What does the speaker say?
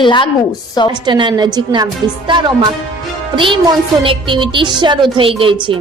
લાગુ. સૌરાષ્ટ્રના નજીકના વિસ્તારોમાં pre monsoon activity શરૂ થઈ ગઈ છે.